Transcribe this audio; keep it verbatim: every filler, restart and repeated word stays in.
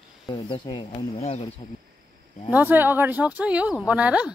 दसैँ आउनु भएन अगाडि सक्नु। दसैँ अगाडि सक्छ यो बनाएर?